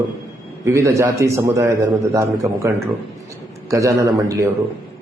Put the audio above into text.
ವಿವಿಧ ಜಾತಿ, ಸಮುದಾಯ, ಧರ್ಮದ ಧಾರ್ಮಿಕ ಮುಖಂಡರು, ಗಜಾನನ ಮಂಡಳಿಯವರು.